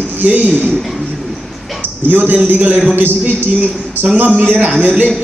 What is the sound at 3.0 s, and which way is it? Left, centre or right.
Speech, right.